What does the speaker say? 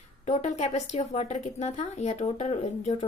Total capacity of water कितना था, या टोटल जो।